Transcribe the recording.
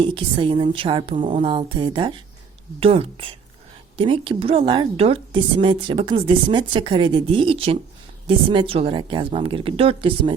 İki sayının çarpımı 16 eder. 4. Demek ki buralar 4 desimetre. Bakınız desimetre kare dediği için desimetre olarak yazmam gerekiyor. 4 desimetre.